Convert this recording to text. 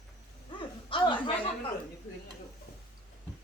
อร่อย ทำไมนั้นมันหล่นอยู่พื้นนะลูก